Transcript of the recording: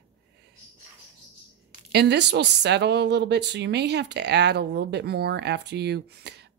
And this will settle a little bit, so you may have to add a little bit more after you